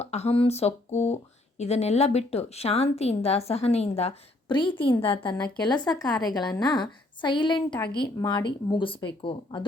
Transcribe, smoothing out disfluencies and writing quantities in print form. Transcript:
ಅಹಂ, ಸೊಕ್ಕು ಇದನ್ನೆಲ್ಲ ಬಿಟ್ಟು ಶಾಂತಿಯಿಂದ, ಸಹನೆಯಿಂದ, ಪ್ರೀತಿಯಿಂದ ತನ್ನ ಕೆಲಸ ಕಾರ್ಯಗಳನ್ನು ಸೈಲೆಂಟಾಗಿ ಮಾಡಿ ಮುಗಿಸ್ಬೇಕು. ಅದು.